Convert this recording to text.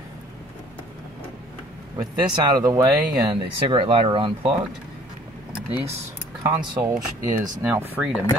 With this out of the way and the cigarette lighter unplugged, this console is now free to move.